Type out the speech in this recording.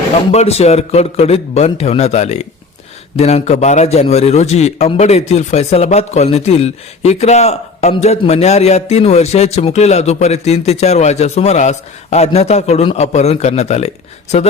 अंबड शहर कडकडीत बंद ठेवण्यात आले. दिनांक 12 जानेवारी रोजी अंबड येथील फैसलाबाद कॉलनीतील इकरा अमजद मन्यार या 3 वर्षीय चिमुकलीला दुपारी 3 ते 4 वाजच्या सुमारास अज्ञाताकडून अपहरण करण्यात आले. सदर.